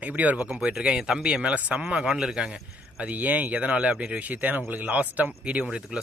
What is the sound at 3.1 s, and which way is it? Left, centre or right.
Speech, right.